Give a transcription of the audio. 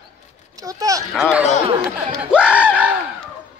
Ch'uta.